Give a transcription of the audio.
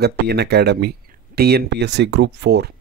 Agathiyan Academy, TNPSC Group 4.